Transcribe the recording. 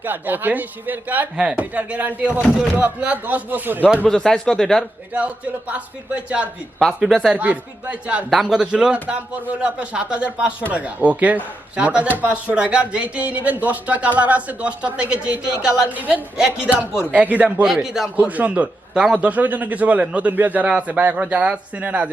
কাঠ, জাহাজি শিবের কাঠ। এটার গ্যারান্টি হচ্ছে হলো আপনার 10 বছরের। 10 বছর। সাইজ কত এটার? এটা হচ্ছে হলো 5 feet by 4 feet. 5 feet by 4 feet. 5 feet by 4। দাম কত ছিল? এটার দাম পড়বে হলো আপনার 7500 টাকা। 7500 টাকা। যেইটাই নেবেন, 10টা কালার আছে, 10টা থেকে যেইটাই কালার নেবেন একই দাম পড়বে। একই দাম পড়বে। একই দাম পড়বে। খুব সুন্দর। তো আমার দর্শকের জন্য কিছু বলেন, নতুন বিয়ে যারা আছে বা এখন যারা চিনে না।